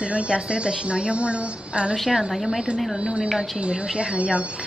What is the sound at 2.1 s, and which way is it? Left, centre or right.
Speech, centre.